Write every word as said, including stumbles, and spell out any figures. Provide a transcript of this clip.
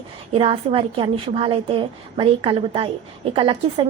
ఈ రాశి వారికి అన్ని శుభాలైతే మరి కలుగుతాయి. ఇక లక్కీ సంఖ్య.